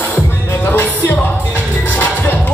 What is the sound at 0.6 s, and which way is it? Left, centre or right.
Music, left.